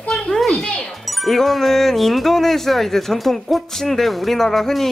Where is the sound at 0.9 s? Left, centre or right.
Centre.